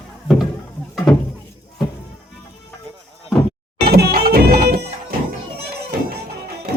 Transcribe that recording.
(no speech)